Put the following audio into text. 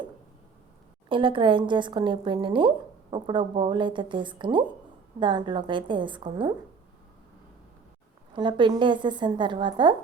ఇలా గ్రైండ్ చేసుకునే పిండిని ఇప్పుడు ఒక బౌల్ అయితే తీసుకుని దాంట్లోకి అయితే వేసుకుందాం. ఇలా పిండి వేసేసిన తర్వాత.